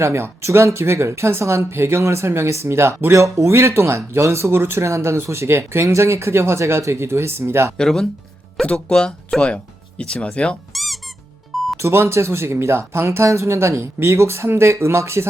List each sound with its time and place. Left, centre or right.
0.0 s speech: right
7.8 s speech: centre
10.7 s squeak: centre
11.5 s music: centre
11.8 s speech: right